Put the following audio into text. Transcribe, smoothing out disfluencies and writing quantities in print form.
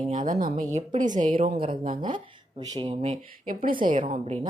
அதை நம்ம எப்படி செய்கிறோங்கிறது தாங்க விஷயமே. எப்படி செய்கிறோம் அப்படின்னா,